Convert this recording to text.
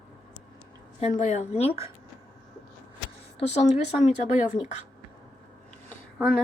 Ten bojownik. To są dwie samice bojownika. One